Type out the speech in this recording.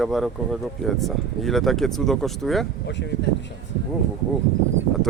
Barokowego pieca. Ile takie cudo kosztuje? 8,5 tysiąca. Uhuhu. A to